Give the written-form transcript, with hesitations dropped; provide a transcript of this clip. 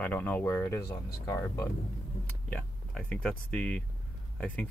I don't know where it is on this car, but yeah, I think that's the